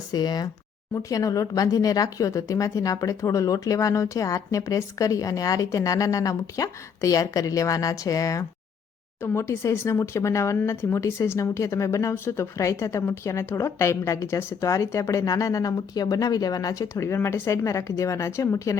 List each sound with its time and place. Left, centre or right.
0.1 s speech: left
0.9 s speech: left
9.2 s a woman's voice: left